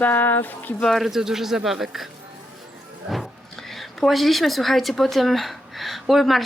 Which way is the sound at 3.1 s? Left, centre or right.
Centre.